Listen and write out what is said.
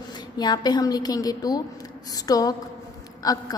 यहाँ पे हम लिखेंगे टू स्टॉक।